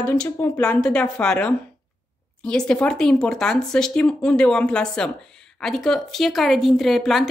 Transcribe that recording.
Aducem o plantă de afară, este foarte important să știm unde o amplasăm. Adică fiecare dintre plante.